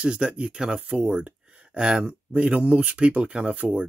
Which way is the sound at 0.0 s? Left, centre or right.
Centre.